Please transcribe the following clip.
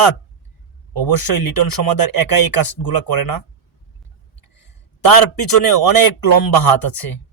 অবশ্যই লিটন সমাদার একাই এই কাজগুলো করে না, তার পিছনে অনেক লম্বা হাত আছে।